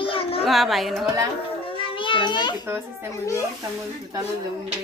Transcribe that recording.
Ah, vaya, no. Hola, esperando que todos estén muy bien. Estamos disfrutando de un